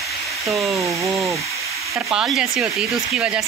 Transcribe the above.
तो वो तरपाल जैसी होती है, तो उसकी वजह।